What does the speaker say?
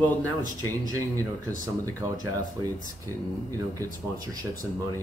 Well, now it's changing, because some of the college athletes can, get sponsorships and money.